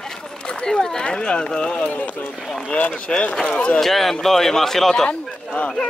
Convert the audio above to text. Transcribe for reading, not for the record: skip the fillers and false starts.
רגע, אנדריאה נשאר? כן, לא, היא מאכילה אותה.